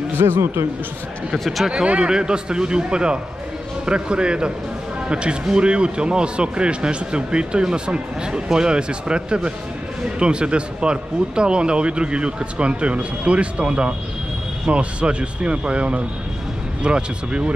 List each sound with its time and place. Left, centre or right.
0.2 s speech: right
1.3 s speech: centre
1.7 s a man's voice: centre